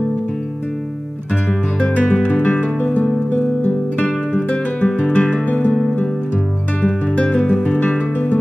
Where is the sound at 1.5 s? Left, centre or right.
Left.